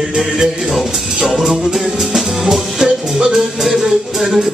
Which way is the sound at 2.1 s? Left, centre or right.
Centre.